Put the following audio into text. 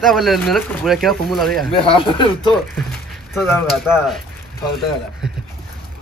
တၢ်ဝဲလဲၤနုာ်လၢကုၢ်ပူၤလၢကဲဖိမုၣ်လီၤယၤ, မ့ၢ်ဟးထိၣ်, ထိၣ်သးဂၤတၢ်, ထီတၢ်.